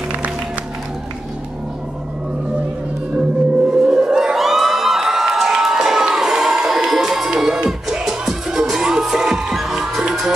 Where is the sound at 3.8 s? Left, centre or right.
Centre.